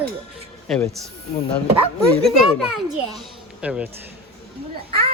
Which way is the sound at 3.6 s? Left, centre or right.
Centre.